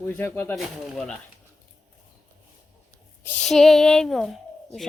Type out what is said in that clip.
পুঁইশাক পাতা খাবো বলা। সে।